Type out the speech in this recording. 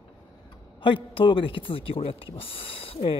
はい、というわけで引き続きこれやっていきます。